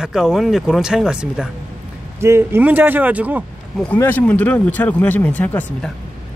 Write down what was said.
가까운 이제 그런 차인 것 같습니다. 이제 입문자 하셔가지고 뭐 구매하신 분들은 이 차를 구매하시면 괜찮을 것 같습니다.